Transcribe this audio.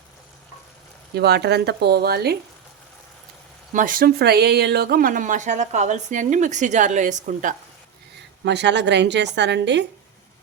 ఈ వాటర్ అంతా పోవాలి. మష్రూమ్ ఫ్రై అయ్యేలోగా మనం మసాలా కావాల్సినవన్నీ మిక్సీ జార్లో వేసుకుంటా. మసాలా గ్రైండ్ చేస్తానండి.